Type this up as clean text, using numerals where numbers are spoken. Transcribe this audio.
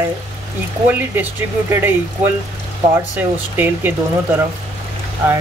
Equally distributed है, equal parts है उस टेल के दोनों तरफ।